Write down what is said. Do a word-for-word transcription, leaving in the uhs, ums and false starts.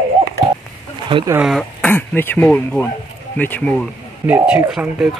ហើយនេះឈ្មោលបងប្អូននេះឈ្មោលនេះឈឺខ្លាំងទៅ។